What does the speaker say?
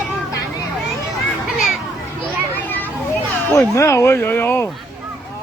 喂，没有，我有。